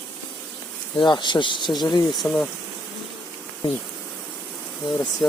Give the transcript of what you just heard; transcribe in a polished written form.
Я ще жаліюся на. Зараз я.